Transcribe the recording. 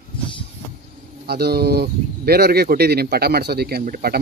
ಅದು ಬೇರೆಯವ್ರಿಗೆ ಕೊಟ್ಟಿದ್ದೀನಿ ಪಟ ಮಾಡಿಸೋದಕ್ಕೆ ಅಂದ್ಬಿಟ್ಟು. ಪಟ.